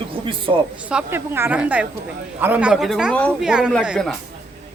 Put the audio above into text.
খুবই soft. Soft এবং আরামদায়ক হবে। আরামদায়ক, এটা কোনো গরম লাগবে না।